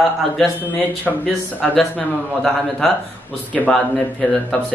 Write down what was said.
अगस्त में, 26 अगस्त में मैं मौदाहा में था। उसके बाद में फिर तब से।